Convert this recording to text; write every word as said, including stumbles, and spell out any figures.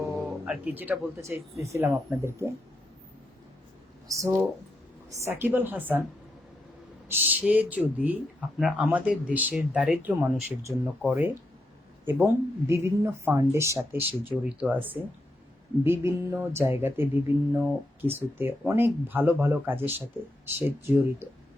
আর কি যেটা বলতে চাইতেছিলাম আপনাদেরকে, সো সাকিব আল হাসান সে যদি আপনার আমাদের দেশের দারিদ্র মানুষের জন্য করে এবং বিভিন্ন ফান্ডের সাথে সে জড়িত আছে, বিভিন্ন জায়গাতে বিভিন্ন কিছুতে অনেক ভালো ভালো কাজের সাথে সে জড়িত।